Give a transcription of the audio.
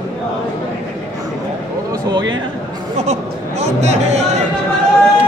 वो तो बस हो गए हैं।